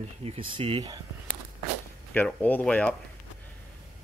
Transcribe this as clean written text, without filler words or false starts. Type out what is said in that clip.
You can see, got it all the way up.